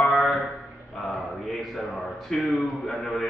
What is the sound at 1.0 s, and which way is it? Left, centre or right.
Speech, centre.